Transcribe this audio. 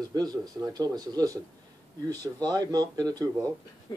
Business. And I told him, I said, listen, you survived Mount Pinatubo.